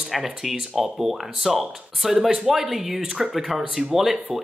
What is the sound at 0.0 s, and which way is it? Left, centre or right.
Speech, centre.